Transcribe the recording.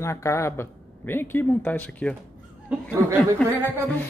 Não acaba. Vem aqui montar isso aqui, ó. Eu quero ver como é que vai caber.